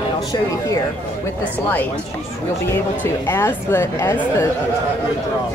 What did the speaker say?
I'll show you here with this light, you'll be able to, as the